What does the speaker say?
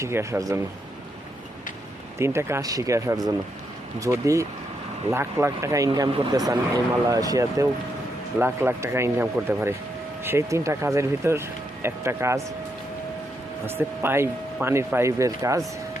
শিখে আসার জন্য, তিনটা কাজ শিখে আসার জন্য। যদি লাখ লাখ টাকা ইনকাম করতে চান, এই মালয়েশিয়াতেও লাখ লাখ টাকা ইনকাম করতে পারে। সেই তিনটা কাজের ভিতর একটা কাজ হচ্ছে পাইপ, পানির পাইপের কাজ।